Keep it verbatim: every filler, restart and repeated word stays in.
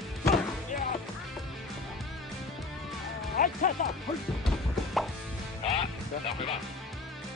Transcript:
哎，太大！啊，那回吧。